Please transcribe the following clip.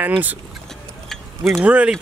And we really